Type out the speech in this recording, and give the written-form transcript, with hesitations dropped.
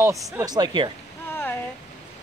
Looks like here. Hi.